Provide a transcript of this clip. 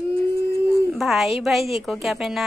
भाई भाई देखो क्या पहना।